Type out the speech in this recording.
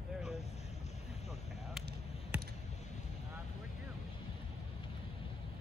There it is. Go Cavs. 4-2.